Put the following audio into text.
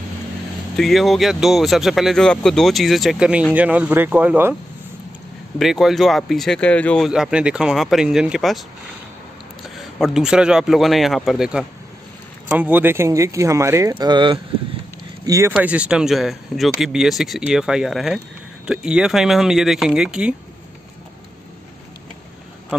तो ये हो गया दो। सबसे पहले जो आपको दो चीज़ें चेक करनी, engine oil, brake oil और ब्रेक ऑयल जो आप पीछे का जो आपने देखा वहाँ पर इंजन के पास, और दूसरा जो आप लोगों ने यहाँ पर देखा, हम वो देखेंगे कि हमारे EFI system जो है, जो कि BS6 EFI आ रहा है, तो EFI में हम ये देखेंगे कि।